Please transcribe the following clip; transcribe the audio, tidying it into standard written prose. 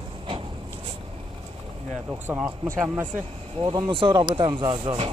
Ya 90 60 hammasi. Odunni so'rab o'tamiz hozir.